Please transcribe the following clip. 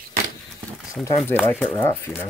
Sometimes they like it rough, you know.